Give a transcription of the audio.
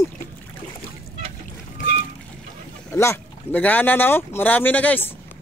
Ala, nagana na oh. Marami na guys.